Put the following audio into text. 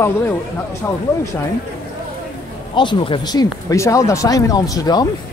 De Leeuw, nou zou het leuk zijn als we nog even zien. Maar je zou, nou zijn we in Amsterdam.